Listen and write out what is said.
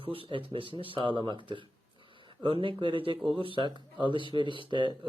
Nüfuz etmesini sağlamaktır. Örnek verecek olursak alışverişte,